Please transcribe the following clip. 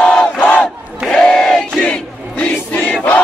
Tekin istifa.